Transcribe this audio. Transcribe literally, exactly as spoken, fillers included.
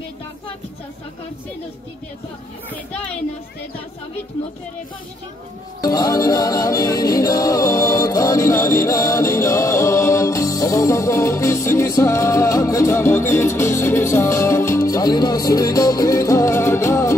დაგვაქცა საქართველოს დიდება, დედა ენას დედასავით მოფერება სჭირდება.